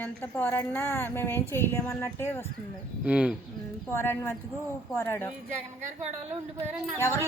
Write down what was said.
ఎంత పోరాడినా మేమేం చేయలేమన్నట్టే వస్తుంది. పోరాడిన మటుకు పోరాడాం. ఎవరు.